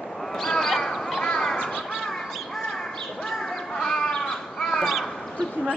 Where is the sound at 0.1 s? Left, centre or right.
Centre.